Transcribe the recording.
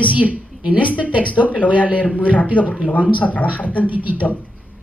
Decir, en este texto, que lo voy a leer muy rápido porque lo vamos a trabajar tantitito,